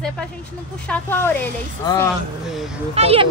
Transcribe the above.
Pra gente não puxar a tua orelha, isso sim. Meu Deus, tá Aí,